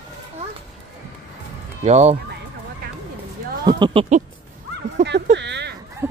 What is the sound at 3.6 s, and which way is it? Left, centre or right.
Speech, centre.